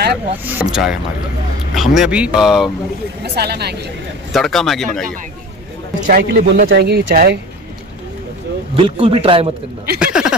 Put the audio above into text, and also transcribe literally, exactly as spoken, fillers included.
चाय हमारी, हमने अभी आ, मसाला मैगी, तड़का मैगी मंगाई है। चाय के लिए बोलना चाहेंगे, ये चाय बिल्कुल भी ट्राई मत करना।